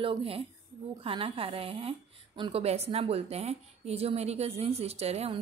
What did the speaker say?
लोग हैं वो खाना खा रहे हैं, उनको बैसना बोलते हैं। ये जो मेरी कज़िन सिस्टर है।